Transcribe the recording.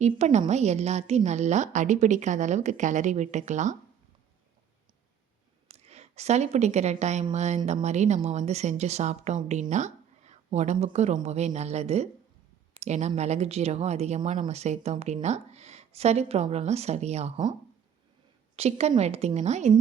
இப்போ நம்ம எல்லாத்தையும் நல்லா அடிப்பிடிக்காத அளவுக்கு கிளறி விட்டுக்கலாம். சளி பிடிக்கிற டைமு இந்த மாதிரி நம்ம வந்து செஞ்சு சாப்பிட்டோம் அப்படின்னா உடம்புக்கு ரொம்பவே நல்லது. ஏன்னா மிளகு ஜீரகம் அதிகமாக நம்ம சேர்த்தோம் அப்படின்னா சளி ப்ராப்ளம்லாம் சரியாகும். சிக்கன் எடுத்திங்கன்னா இந்த